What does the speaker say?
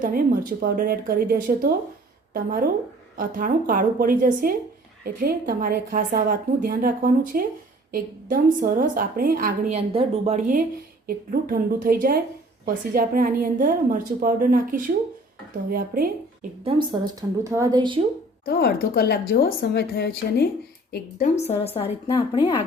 તમે મરચું powder add કરી દેશો તો તમારું અથાણું કાળું પડી જશે, એટલે તમારે ખાસ આ વાતનું ધ્યાન રાખવાનું છે. એકદમ સરસ આપણે આંગળી અંદર ડૂબાડીએ એટલું ઠંડુ થઈ જાય પછી જ આપણે આની અંદર મરચું પાવડર નાખીશું. તો હવે આપણે એકદમ સરસ ઠંડુ થવા દઈશું. તો અડધો કલાક જેવો સમય થયો છે અને એકદમ સરસ આ રીતના આપણે.